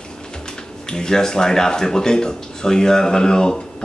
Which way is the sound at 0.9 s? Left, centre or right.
Centre.